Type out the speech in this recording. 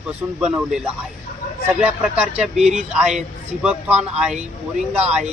पासून बनवलेलं आहे. सगळ्या प्रकारच्या बेरीज आहेत, सीबकथॉर्न आहे, मोरिंगा आहे.